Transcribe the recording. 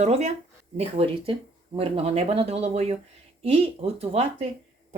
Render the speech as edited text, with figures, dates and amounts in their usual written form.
Здоров'я, не хворіти, мирного неба над головою і готувати.